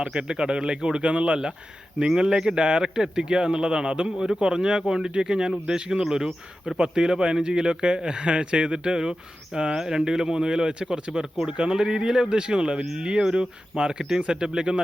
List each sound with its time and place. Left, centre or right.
0.0 s speech: right
2.1 s speech: right
9.7 s speech: centre; by 14.8 s right